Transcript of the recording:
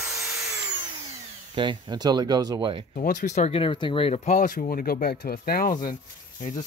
Okay, until it goes away. So once we start getting everything ready to polish, we want to go back to 1,000 and just